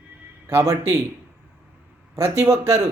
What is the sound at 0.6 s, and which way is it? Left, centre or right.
Speech, right.